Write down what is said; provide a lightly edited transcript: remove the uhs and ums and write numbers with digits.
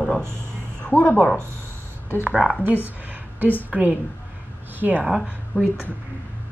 Ouroboros, this green here with.